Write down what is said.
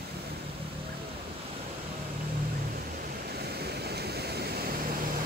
(no speech)